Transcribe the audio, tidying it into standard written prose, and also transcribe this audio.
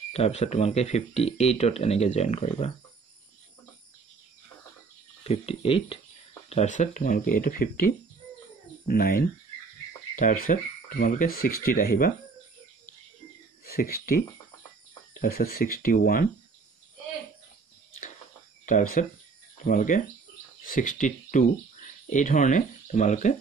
তাৰপিছত তোমালোকে 58ত এনেকৈ জইন কৰিবা, 58। তাৰপিছত তোমালোকে এইটো 59। তাৰপিছত তোমালোকে 60ত আহিবা, 60, তাৰপিছত 61, তাৰপিছত তোমালোকে 62। এই ধৰণে তোমালোকে।